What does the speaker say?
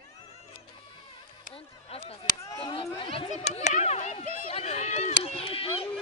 Und aufpassen jetzt. Sehr gut.